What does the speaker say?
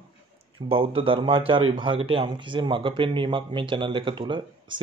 බෞද්ධ ධර්මාචාර විභාගයට යම්කිසි මඟ පෙන්වීමක් මේ චැනල් එක තුල.